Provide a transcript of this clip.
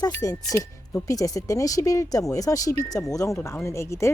14cm, 높이 쟀을 때는 11.5에서 12.5 정도 나오는 애기들.